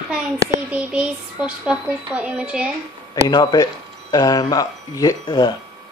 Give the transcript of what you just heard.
Playing CBeebies Swashbuckle for Imogen. Are you not a bit, yeah.